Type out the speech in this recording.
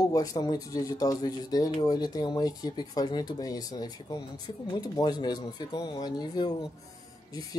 Gosta muito de editar os vídeos dele, ou ele tem uma equipe que faz muito bem isso, né? Ficam muito bons mesmo, ficam a nível de